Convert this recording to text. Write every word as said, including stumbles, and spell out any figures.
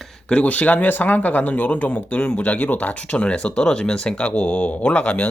그리고 시간 외 상한가 가는 요런 종목들 무작위로 다 추천을 해서 떨어지면 쌩까고 올라가면.